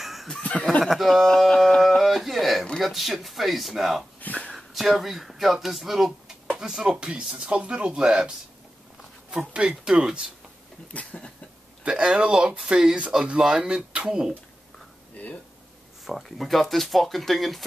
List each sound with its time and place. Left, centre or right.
0.0 s snicker: centre
0.4 s speech: left
0.8 s speech: centre
1.2 s a sound: centre
2.8 s speech: centre
4.2 s a sound: left
4.5 s speech: centre
6.8 s speech: centre
9.5 s speech: centre
11.8 s speech: centre
15.2 s a sound: left
16.1 s speech: centre